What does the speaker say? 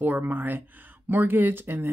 For my mortgage, and then